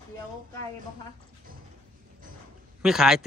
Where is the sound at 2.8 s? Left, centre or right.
Centre.